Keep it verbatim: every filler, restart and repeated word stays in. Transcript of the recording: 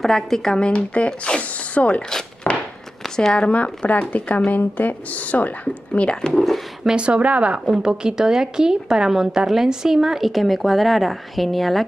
Prácticamente sola. Se arma prácticamente sola. Mirad, me sobraba un poquito de aquí para montarla encima y que me cuadrara genial.